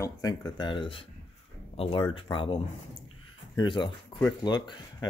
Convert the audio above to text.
Don't think that that is a large problem. Here's a quick look.